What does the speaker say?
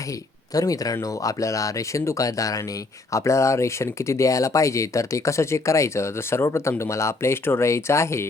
आहे. तर मित्रांनो, आपल्याला रेशन दुकानदाराने आपल्याला रेशन किती द्यायला पाहिजे तर ते कसं चेक करायचं? तर सर्वप्रथम तुम्हाला प्ले स्टोअरवर यायचं आहे.